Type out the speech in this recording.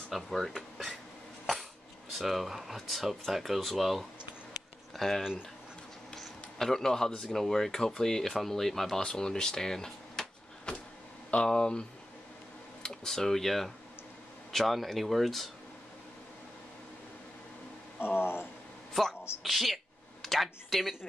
Of work. So let's hope that goes well. And I don't know how this is gonna work. Hopefully, if I'm late, my boss will understand. So yeah. John, any words? Fuck! Awesome. Shit! God damn it!